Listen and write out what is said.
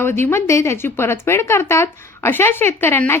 कालावधीमध्ये त्याची परतफेड करतात, अशा शेतकऱ्यांना.